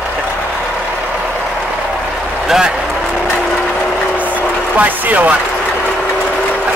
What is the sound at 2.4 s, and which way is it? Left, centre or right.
Speech, centre.